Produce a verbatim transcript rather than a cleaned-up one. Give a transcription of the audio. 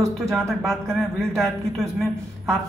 दोस्तों जहाँ तक बात करें व्हील टाइप की, तो इसमें आप।